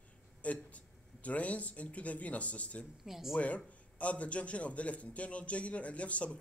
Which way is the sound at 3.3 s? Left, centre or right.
Left.